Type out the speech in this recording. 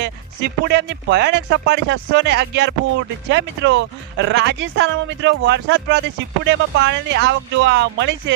સીપુ ડેમની ભયાનક સપાટી 611 ફૂટ છે મિત્રો. રાજસ્થાનમાં મિત્રો, વરસાદ પડવાથી સીપુ ડેમમાં પાણીની આવક જોવા મળી છે.